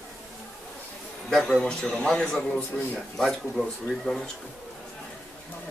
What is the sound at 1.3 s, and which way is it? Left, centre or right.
A man's voice, centre.